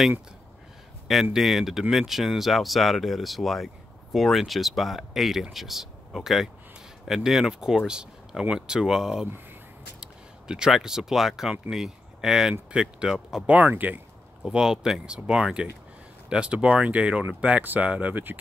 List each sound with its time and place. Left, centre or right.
1.3 s speech: centre
13.5 s speech: right
14.4 s speech: centre; by 18.4 s right